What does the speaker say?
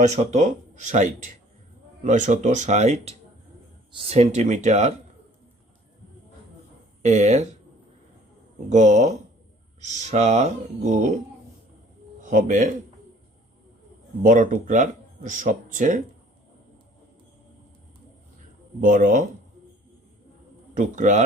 960 centimetre এর গসাগু হবে বড় টুকরার সবচেয়ে বড় টুকরার।